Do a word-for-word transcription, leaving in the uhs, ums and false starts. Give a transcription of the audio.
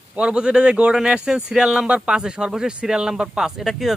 পরবর্তীতে যে গরুটা নিয়ে আসছেন সিরিয়াল নাম্বার পাঁচে, সর্বশেষ সিরিয়াল নাম্বার পাঁচ, এটা কি?